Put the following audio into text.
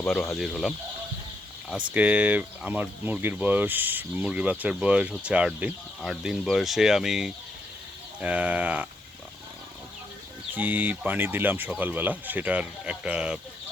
আবারও হাজির হলাম। আজকে আমার মুরগির বাচ্চার বয়স হচ্ছে 8 দিন। 8 দিন বয়সে আমি কি পানি দিলাম সকালবেলা সেটার একটা